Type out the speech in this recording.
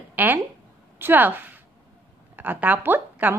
And 12. Ataupun kamu